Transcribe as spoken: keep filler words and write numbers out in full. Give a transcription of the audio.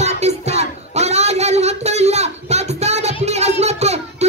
पाकिस्तान। और आज अल्हम्दुलिल्लाह पाकिस्तान अपनी अजमत को।